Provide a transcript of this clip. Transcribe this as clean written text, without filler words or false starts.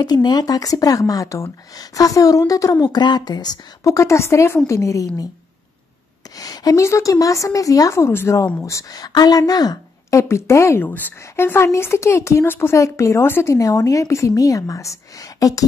Τη νέα τάξη πραγμάτων θα θεωρούνται τρομοκράτες που καταστρέφουν την ειρήνη. Εμείς δοκιμάσαμε διάφορους δρόμους, αλλά να, επιτέλους, εμφανίστηκε εκείνος που θα εκπληρώσει την αιώνια επιθυμία μας.